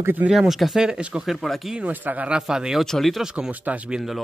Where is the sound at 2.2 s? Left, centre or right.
Centre.